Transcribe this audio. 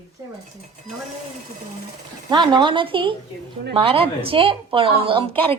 ના, નવા નથી, મારા જ છે, પણ આમ ક્યારેક.